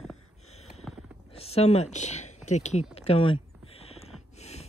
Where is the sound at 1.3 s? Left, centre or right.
Left.